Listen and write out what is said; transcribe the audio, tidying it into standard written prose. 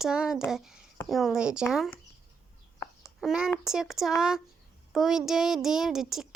da yollayacağım. Hemen TikTok'a bu videoyu değil de.